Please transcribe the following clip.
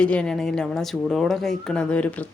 ബിരിയാണി ആണെങ്കിലും നമ്മൾ ആ ചൂടോടെ കഴിക്കണത് ഒരു.